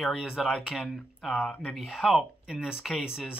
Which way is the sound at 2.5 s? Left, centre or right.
Centre.